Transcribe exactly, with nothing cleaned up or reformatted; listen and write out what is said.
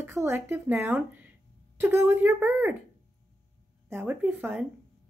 Collective noun to go with your bird. That would be fun.